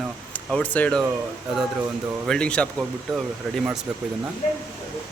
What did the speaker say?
Outside ಯಾವುದಾದ್ರೂ ಒಂದು welding ಶಾಪ್ಗೆ ಹೋಗ್ಬಿಟ್ಟು ರೆಡಿ ಮಾಡಿಸ್ಬೇಕು ಇದನ್ನು.